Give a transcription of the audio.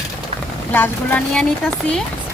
গ্লাসগুলো নিয়ে নিতেছি।